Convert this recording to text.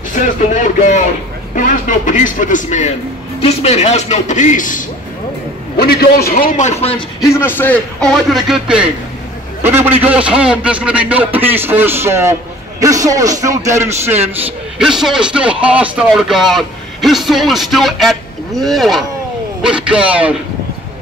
Says the Lord God, there is no peace for this man. This man has no peace. When he goes home, my friends, he's going to say, oh, I did a good thing. But then when he goes home, there's going to be no peace for his soul. His soul is still dead in sins. His soul is still hostile to God. His soul is still at war with God.